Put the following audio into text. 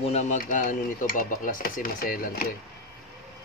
Muna mag ano nito, babaklas kasi maselan to eh.